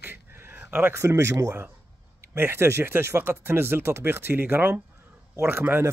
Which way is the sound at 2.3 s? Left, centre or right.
Right.